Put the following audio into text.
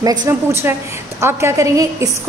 Maximum पूछ रहा है, तो आप क्या करेंगे, इसको।